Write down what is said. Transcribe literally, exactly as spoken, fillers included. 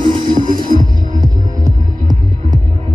(no speech)